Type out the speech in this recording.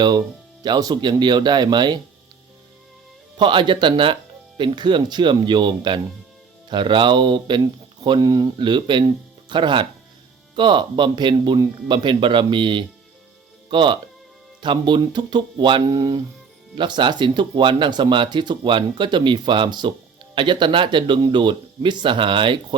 ยว จะเอาสุขอย่างเดียวได้ไหม เพราะอายตนะเป็นเครื่องเชื่อมโยงกัน ถ้าเราเป็นคนหรือเป็นคฤหัสถ์ ก็บำเพ็ญบุญบำเพ็ญบารมี ก็ ทำบุญทุกๆวัน รักษาศีลทุกวันนั่งสมาธิทุกวันก็จะมีความสุขอายตนะจะดึงดูดมิตรสหายคน